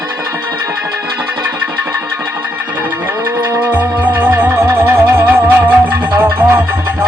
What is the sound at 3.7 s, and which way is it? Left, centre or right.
Music, right.